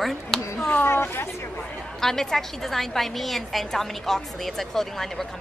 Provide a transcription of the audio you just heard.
It's actually designed by me and Dominique Oxley. It's a clothing line that we're coming.